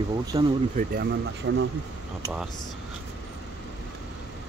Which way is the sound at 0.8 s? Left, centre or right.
Right.